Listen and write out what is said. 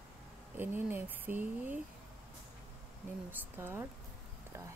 Ini navy, ini mustard.